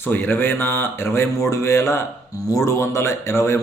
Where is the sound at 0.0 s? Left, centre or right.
Left.